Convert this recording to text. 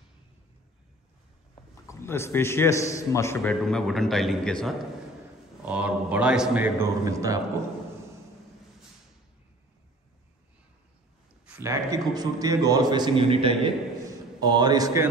खुला spacious master bedroom है wooden tiling के साथ, और बड़ा इसमें एक डोर मिलता है आपको। फ्लैट की खूबसूरती है, golf facing unit है ये, और इसके